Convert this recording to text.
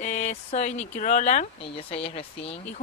Soy Nicky Roland. Y yo soy Racine. Y